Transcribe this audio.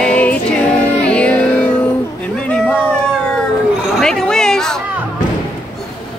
To you. And many more. Make a wish.